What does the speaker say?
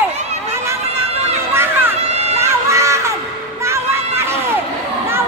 Mana menang Nunila? Lawan! Lawan mari!